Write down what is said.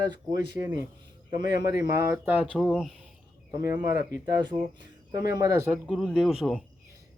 કોઈ છે નહીં. તમે અમારી માતા છો, તમે અમારા પિતા છો, તમે અમારા સદગુરુદેવ છો.